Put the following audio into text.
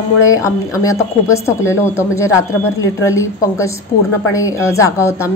त्यामुळे आम्ही आता खूपच थकलेलो होतो. म्हणजे रात्रभर लिटरली पंकज पूर्णपणे जागा होता.